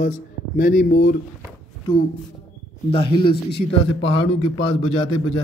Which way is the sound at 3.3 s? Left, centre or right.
Left.